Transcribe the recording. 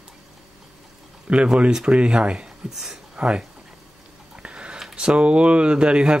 Level is pretty high. It's high. So all that you have